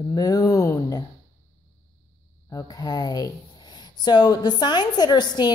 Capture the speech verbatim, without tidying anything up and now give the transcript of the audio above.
The moon. Okay. So the signs that are standing